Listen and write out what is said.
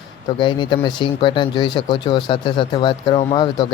તો ગાયની તમે સિંગ પેટર્ન જોઈ શકો છો. સાથે સાથે વાત કરવામાં આવે તો.